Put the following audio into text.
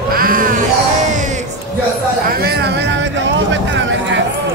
Yo sola. A ver, a ver, a ver, no, vete a la verga.